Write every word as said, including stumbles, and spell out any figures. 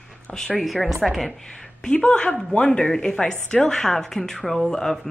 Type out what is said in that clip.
I'll show you here in a second. People have wondered if I still have control of